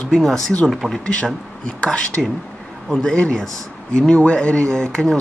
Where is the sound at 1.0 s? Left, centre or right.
Left.